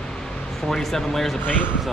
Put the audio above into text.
47 layers of paint, so.